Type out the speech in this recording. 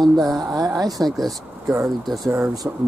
And I think this girl deserves